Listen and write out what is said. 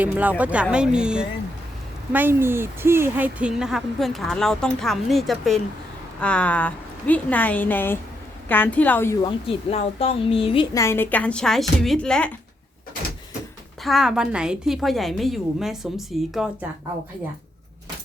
เราก็จะไม่มีที่ให้ทิ้งนะคะเพื่อนๆค่ะเราต้องทำนี่จะเป็น วินัยในการที่เราอยู่อังกฤษเราต้องมีวินัยในการใช้ชีวิตและ ถ้าวันไหนที่พ่อใหญ่ไม่อยู่แม่สมศรีก็จะเอาขยะ